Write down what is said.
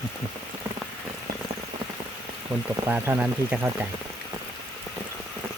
คนตกปลาเท่านั้นที่จะเข้าใจ